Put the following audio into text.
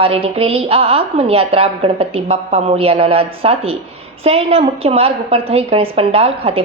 નીકળેલી આ આગમન યાત્રા ગણપતિ બાપ્પા મોર્યાના નાદ સાથે શહેરના મુખ્ય માર્ગ ઉપર થઈ ગણેશ પંડાલ ખાતે.